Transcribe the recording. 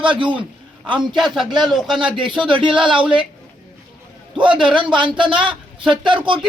घेऊन आमच्या सगळ्या लोकांना देशोधडीला लावले. तो धरण बांधताना 70 कोटी.